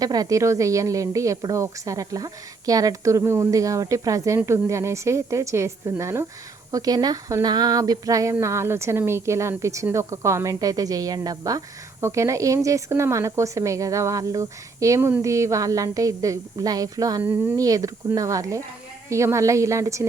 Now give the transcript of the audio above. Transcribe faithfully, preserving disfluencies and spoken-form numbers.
ప్రతిరోజు వెయ్యనులేండి, ఎప్పుడో ఒకసారి అట్లా క్యారెట్ తురిమి ఉంది కాబట్టి ప్రజెంట్ ఉంది అనేసి అయితే చేస్తున్నాను. ఓకేనా? నా అభిప్రాయం, నా ఆలోచన మీకు ఎలా అనిపించిందో ఒక కామెంట్ అయితే చేయండి అబ్బా. ఓకేనా? ఏం చేసుకున్నా మన కోసమే కదా. వాళ్ళు ఏముంది, వాళ్ళంటే ఇద్దరు లైఫ్లో అన్నీ ఎదుర్కొన్న వాళ్ళే. ఇక మళ్ళీ ఇలాంటి చిన్న.